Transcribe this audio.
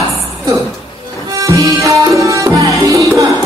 1, 3, 5.